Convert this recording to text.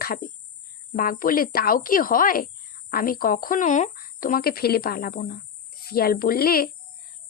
খাবে। বাঘ বললে, তাও কি হয়? আমি কখনো তোমাকে ফেলে পালাবো না। শিয়াল বললে,